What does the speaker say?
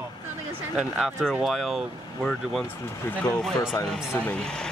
And after a while, we're the ones who could go first, I'm assuming.